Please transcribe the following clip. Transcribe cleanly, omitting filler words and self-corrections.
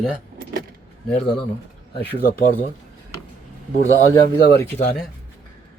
Nerede lan o? Ha şurada, pardon. Burada alyan vida var iki tane.